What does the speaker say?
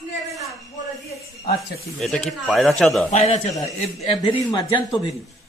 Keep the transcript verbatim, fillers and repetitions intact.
আচ্ছা ঠিক আছে। এটা কি পায়রা চাঁদা? পায়রা চাঁদা, ভেরির মাছ, জ্যান্ত ভেরি।